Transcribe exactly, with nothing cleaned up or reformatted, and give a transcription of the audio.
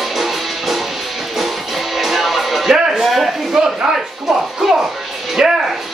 And now my brother. Yes, yeah. Fucking good, nice. Come on, come on. Yeah.